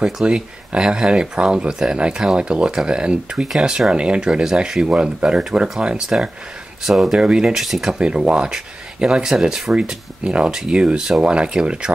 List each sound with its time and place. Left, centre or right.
0.0 s speech: centre
8.0 s speech: centre